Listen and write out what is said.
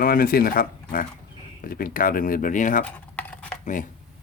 น้ำมันเบนซินนะครับนะก็จะเป็นกาวเดือดๆแบบนี้นะครับ นี่